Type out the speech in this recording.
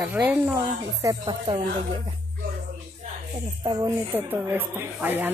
Terreno y sepa hasta dónde llega. Pero está bonito todo esto. Allá.